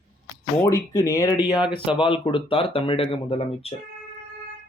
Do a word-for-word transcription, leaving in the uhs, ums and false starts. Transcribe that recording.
மோடிக்கு நேரடியாக சவால் கொடுத்தார் தமிழக முதலமைச்சர்.